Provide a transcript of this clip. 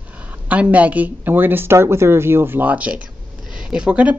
I'm Maggie, and we're going to start with a review of logic. If we're going to